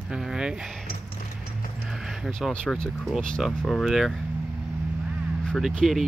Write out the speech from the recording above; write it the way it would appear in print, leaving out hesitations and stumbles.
All right. There's all sorts of cool stuff over there for the kiddies.